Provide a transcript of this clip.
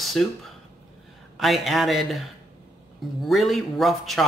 Soup, I added really rough chopped.